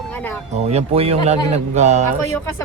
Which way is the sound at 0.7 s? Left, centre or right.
Centre.